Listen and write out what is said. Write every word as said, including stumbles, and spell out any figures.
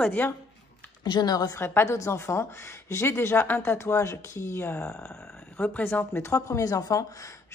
À dire, je ne referai pas d'autres enfants. J'ai déjà un tatouage qui euh, représente mes trois premiers enfants.